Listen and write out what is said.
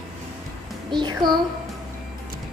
Dijo.